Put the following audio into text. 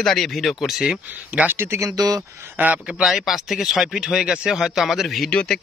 দাঁড়িয়ে ভিডিও করছি। গাছটিতে কিন্তু প্রায় 5 থেকে 6 ফিট হয়ে গেছে। হয়তো আমাদের ভিডিওতে।